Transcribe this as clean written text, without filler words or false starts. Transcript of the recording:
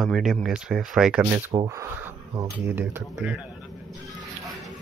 Medium gas पे fry करने इसको। और ये देख सकते हैं।